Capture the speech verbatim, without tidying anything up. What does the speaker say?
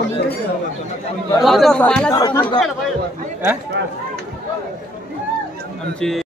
आमची.